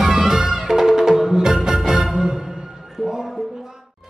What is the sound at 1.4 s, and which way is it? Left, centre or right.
Music, right.